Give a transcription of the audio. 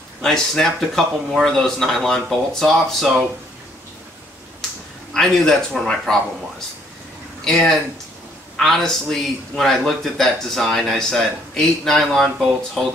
I snapped a couple more of those nylon bolts off, so I knew that's where my problem was. And honestly, when I looked at that design, I said 8 nylon bolts hold